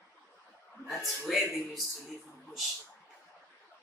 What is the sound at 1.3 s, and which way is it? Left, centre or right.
Speech, centre.